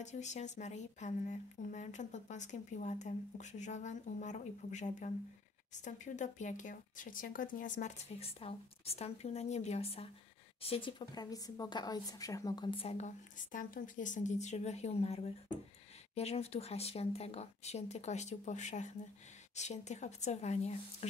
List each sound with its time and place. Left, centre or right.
0.0 s speech: left